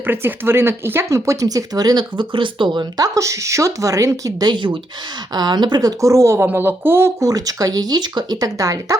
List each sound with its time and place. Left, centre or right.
0.0 s speech: right
2.1 s speech: right
3.0 s speech: right
4.5 s speech: right
5.3 s speech: right
6.0 s speech: right
6.5 s speech: right
7.2 s speech: right